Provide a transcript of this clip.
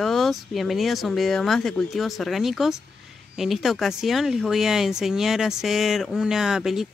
Todos, bienvenidos a un video más de cultivos orgánicos. En esta ocasión les voy a enseñar a hacer una película.